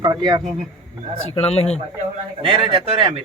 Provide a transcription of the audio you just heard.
चिकना में ही। નહીં રે, જતો રે.